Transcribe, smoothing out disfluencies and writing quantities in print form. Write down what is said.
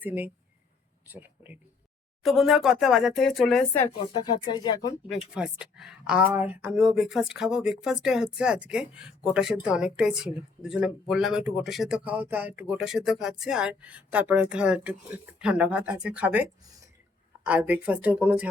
নেই। চলো করে নিই। তো বন্ধুরা, কর্তা বাজার থেকে চলে এসেছে, আর কর্তা খাচ্ছে যে এখন ব্রেকফাস্ট, আর আমিও ব্রেকফাস্ট খাবো। ব্রেকফাস্টে হচ্ছে আজকে গোটা সেদ্ধ অনেকটাই ছিল, দুজনে বললাম একটু গোটা সেদ্ধ খাও, তা একটু গোটা সেদ্ধ খাচ্ছে। আর তারপরে ধর একটু একটু ঠান্ডা ভাত আছে খাবে। আর ব্রেকফাস্টের কোনো।